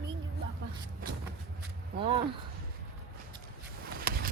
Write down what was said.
બાપા. હા.